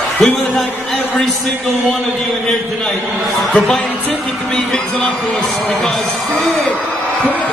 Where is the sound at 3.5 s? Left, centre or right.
Centre.